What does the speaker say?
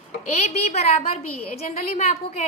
A B बराबर B, generally मैं आपको कह